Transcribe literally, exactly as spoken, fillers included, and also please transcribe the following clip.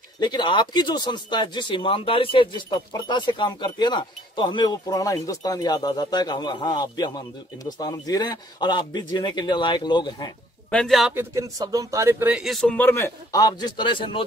लेकिन आपकी जो संस्था है, जिस ईमानदारी से, जिस तत्परता से काम करती है ना, तो हमें वो पुराना हिंदुस्तान याद आ जाता है कि हम हाँ, आप भी हम हिंदुस्तान में जी रहे हैं और आप भी जीने के लिए लायक लोग हैं। बहन जी, आपकी तो किन शब्दों में तारीफ करें, इस उम्र में आप जिस तरह से।